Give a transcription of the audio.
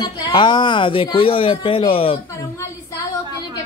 Ah, de cuido de pelo. Para un alisado tiene que